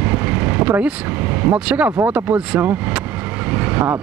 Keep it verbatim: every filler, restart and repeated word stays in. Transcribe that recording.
Olha pra isso. A moto chega a volta à posição. Ah,